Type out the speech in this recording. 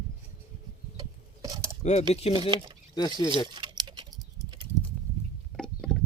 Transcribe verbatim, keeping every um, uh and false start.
Ve bitkimizi besleyecek.